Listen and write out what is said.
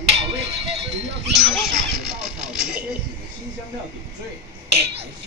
辣味，主要是利用大火爆炒及些许的辛香料点缀，在台式。